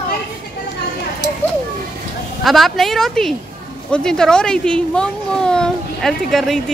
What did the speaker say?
अब आप नहीं रोती? उस दिन तो रो रही थी, मम्मा ऐसे कर रही थी।